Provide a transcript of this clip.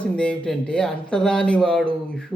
ఏమిటంటే అంటరాని వాడు.